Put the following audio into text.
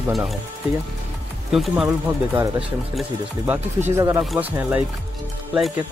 बना हो, ठीक है, क्योंकि मार्बल बहुत बेकार रहता है श्रिम्प्स के लिए सीरियसली। बाकी फिशेज अगर आपके पास हैं लाइक।